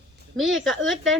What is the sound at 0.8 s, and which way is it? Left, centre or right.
Speech, right.